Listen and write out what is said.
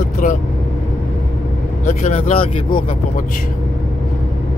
Neka me dragi Bog na pomoći.